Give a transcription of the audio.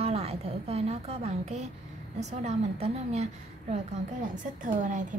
Lại thử coi nó có bằng cái số đo mình tính không nha. Rồi còn cái đoạn xích thừa này thì.